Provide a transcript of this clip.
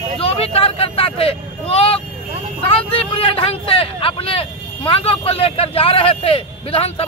जो भी कार्यकर्ता थे वो शांति प्रिय ढंग से अपने मांगों को लेकर जा रहे थे विधानसभा।